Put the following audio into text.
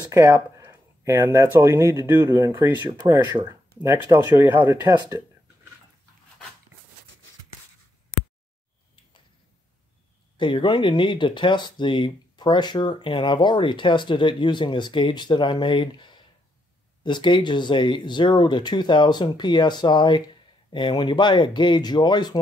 Cap, and that's all you need to do to increase your pressure. Next, I'll show you how to test it. Okay, you're going to need to test the pressure, and I've already tested it using this gauge that I made. This gauge is a 0 to 2,000 PSI, and when you buy a gauge, you always